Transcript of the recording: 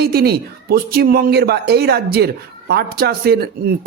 তিনি পশ্চিমবঙ্গের বা এই রাজ্যের পাট চাষের।